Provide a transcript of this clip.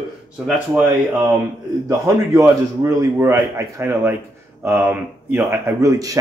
So that's why the 100 yards is really where I kind of like, you know, I really check.